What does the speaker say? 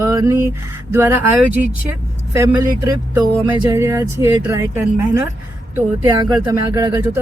ની દ્વારા આયોજિત છે ફેમિલી ટ્રીપ. તો અમે જઈ રહ્યા છીએ ટ્રાઇટન મેનર. તો ત્યાં આગળ તમે આગળ આગળ જોતા.